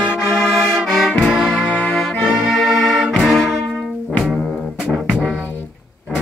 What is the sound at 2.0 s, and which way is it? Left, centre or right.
Brass instrument, centre.